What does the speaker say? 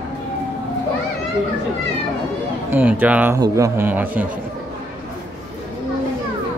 家乐福跟红毛猩猩。